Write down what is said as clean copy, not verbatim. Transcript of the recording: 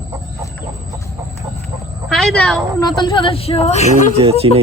High দাও নতুন সদস্য। ওই যে চিনে।